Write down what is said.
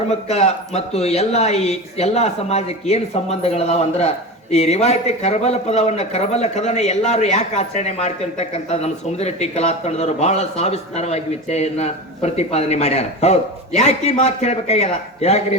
ಧರ್ಮಕ್ಕ ಮತ್ತು ಎಲ್ಲಾ ಸಮಾಜಕ್ಕೆ ಏನ್ ಸಂಬಂಧಗಳದಾವ ಅಂದ್ರ, ಈ ರಿವಾಯತಿ ಕರಬಲ ಪದವನ್ನ, ಕರಬಲ ಕದನ ಎಲ್ಲಾರು ಯಾಕೆ ಆಚರಣೆ ಮಾಡ್ತೀವಿ ಅಂತಕ್ಕಂಥ ನಮ್ಮ ಸಮುದ್ರ ಕಲಾ ತಂಡದವರು ಬಹಳ ಸಾವಿಸ್ತಾರವಾಗಿ ವಿಷಯವನ್ನ ಪ್ರತಿಪಾದನೆ ಮಾಡ್ಯಾರ. ಹೌದ್. ಯಾಕೆ ಈ ಮಾತು ಹೇಳ್ಬೇಕಾಗ್ಯದ? ಯಾಕ್ರಿ?